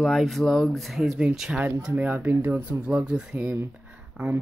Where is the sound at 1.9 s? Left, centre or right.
Right.